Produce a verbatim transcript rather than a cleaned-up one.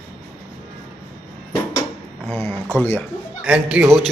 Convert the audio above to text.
हम्म खुल गया, एंट्री हो चुकी।